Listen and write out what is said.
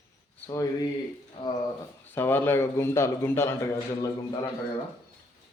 So ఇది సవార్ల గుంటాలు అంటారు కదా, జొన్నల గుంటాలు అంటారు కదా.